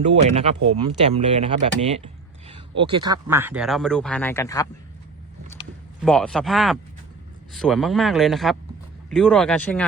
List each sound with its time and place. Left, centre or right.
0.0 s speech: centre
6.0 s speech: centre